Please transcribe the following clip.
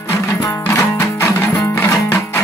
(no speech)